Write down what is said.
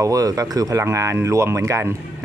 ก็คือพลังงานรวมเหมือนกัน